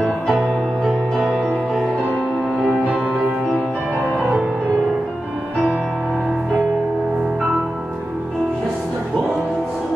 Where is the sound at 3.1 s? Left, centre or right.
Centre.